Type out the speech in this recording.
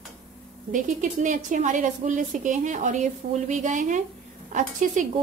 देखिए कितने अच्छे हमारे रसगुल्ले सिके हैं और ये फूल भी गए हैं अच्छे से।